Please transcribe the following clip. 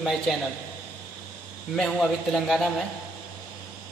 My channel. मैं हूं अभी तेलंगाना में।